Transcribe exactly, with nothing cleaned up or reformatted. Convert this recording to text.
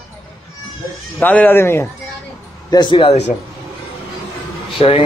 Radhe Radhe भैया, जय श्री राधे श्याम।